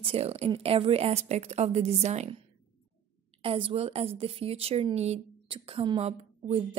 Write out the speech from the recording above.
In every aspect of the design, as well as the future need to come up with.